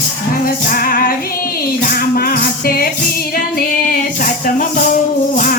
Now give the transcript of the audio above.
હવતાવી રામા તે પીરને સાતમ બહુ.